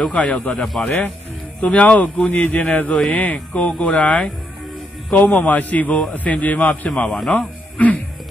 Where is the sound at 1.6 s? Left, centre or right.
Left.